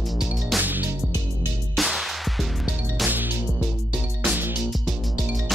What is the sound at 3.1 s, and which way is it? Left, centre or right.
Music, right.